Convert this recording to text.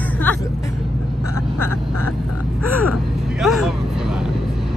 You gotta love him for that.